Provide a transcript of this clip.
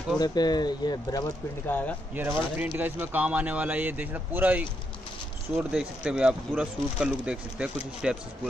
पूरे पे ये रबर प्रिंट का आएगा। ये रबर प्रिंट का इसमें काम आने वाला है। ये देख सकते हैं, पूरा सूट देख सकते हैं आप, पूरा सूट का लुक देख सकते हैं, कुछ स्टेप्स पूरा।